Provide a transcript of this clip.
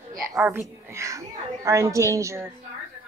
are in danger.